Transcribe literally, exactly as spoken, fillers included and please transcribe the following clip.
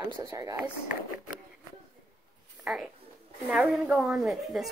I'm so sorry, guys. Alright, now we're gonna go on with this.